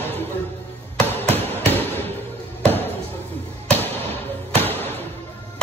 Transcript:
2, 3. 2, step 2.